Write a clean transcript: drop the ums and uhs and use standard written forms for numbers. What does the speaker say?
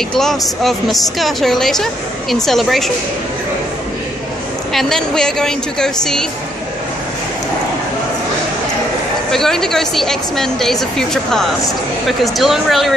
A glass of Moscato later in celebration. And then we are going to go see... We're going to go see X-Men Days of Future Past, because Dylan really,